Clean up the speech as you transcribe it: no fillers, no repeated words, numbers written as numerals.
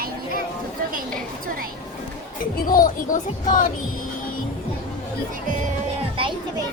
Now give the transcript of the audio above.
라인이랑 저쪽에 있는 기초 라인. 이거 색깔이 지금 나이트.